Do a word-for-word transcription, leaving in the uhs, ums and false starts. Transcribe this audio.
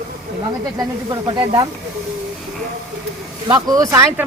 ఈ వంగ చెట్లు అన్నింటికి కూడా కొట్టేద్దాం. మాకు సాయంత్రం.